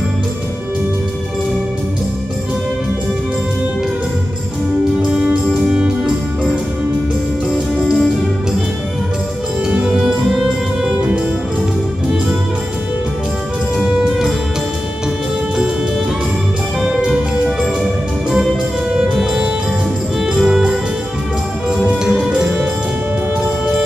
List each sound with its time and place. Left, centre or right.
5.0 s music: centre
7.8 s music: centre
9.7 s music: centre
13.8 s music: centre
17.0 s music: centre
18.9 s music: centre
20.4 s music: centre